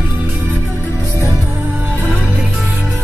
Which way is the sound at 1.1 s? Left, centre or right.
Right.